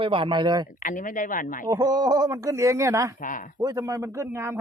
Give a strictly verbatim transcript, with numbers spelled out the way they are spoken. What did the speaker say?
ไปหว่านใหม่เลย อันนี้ไม่ได้หว่านใหม่ โอ้โหมันขึ้นเองเนี่ยนะ ค่ะ โอ้ยทำไมมันขึ้นงาม